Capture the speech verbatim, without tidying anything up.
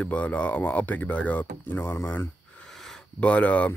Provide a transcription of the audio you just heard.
But uh, I'll pick it back up. You know what I mean? But uh,